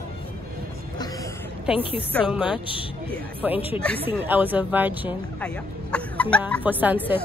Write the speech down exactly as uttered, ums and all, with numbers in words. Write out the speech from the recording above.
Thank you so, so much yeah. for introducing. I was a virgin. Aya. Yeah, for sunset.